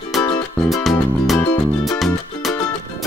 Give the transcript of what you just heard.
(no speech)